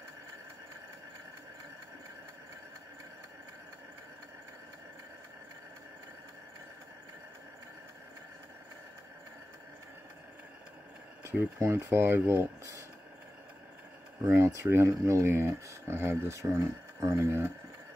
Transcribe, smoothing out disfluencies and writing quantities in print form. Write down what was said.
2.5 volts, around 300 milliamps I have this running at.